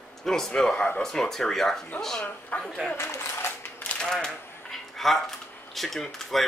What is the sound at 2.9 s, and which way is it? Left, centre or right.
Speech, left.